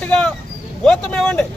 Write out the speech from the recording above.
ఊతమేవండి.